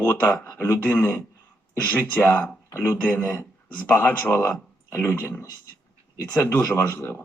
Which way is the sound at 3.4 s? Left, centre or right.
Left.